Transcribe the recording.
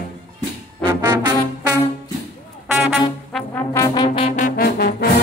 (no speech)